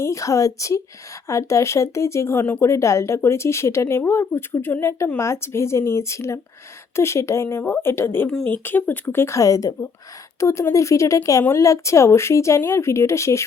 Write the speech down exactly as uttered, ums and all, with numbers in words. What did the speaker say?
খাওয়াচ্ছি। আর তার সাথে যে ঘন করে ডালটা করেছি সেটা নেব, আর পুচকুর জন্য একটা মাছ ভেজে নিয়েছিলাম, তো সেটাই নেব। এটা দিয়ে মেখে পুচকুকে খাইয়ে দেবো। তো তোমাদের ভিডিওটা কেমন লাগছে অবশ্যই জানিও, আর ভিডিওটা শেষ।